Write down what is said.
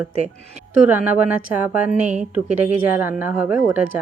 করতে। তো রান্নাবান্নার চাপ আর নেই, টুকিটাকি যা রান্না হবে ওটা।